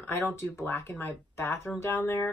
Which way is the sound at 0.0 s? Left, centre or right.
Left.